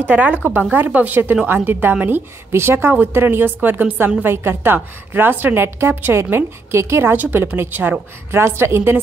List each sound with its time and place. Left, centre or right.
0.0 s a woman's voice: right